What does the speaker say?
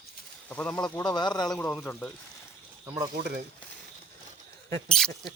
അപ്പോൾ നമ്മളെ കൂടെ വേറൊരാളും കൂടെ വന്നിട്ടുണ്ട് നമ്മുടെ കൂട്ടിന്.